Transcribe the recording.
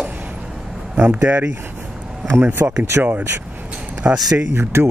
I'm daddy. I'm in fucking charge. I say it, you do